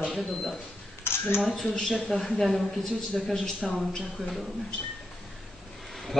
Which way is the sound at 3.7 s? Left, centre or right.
Centre.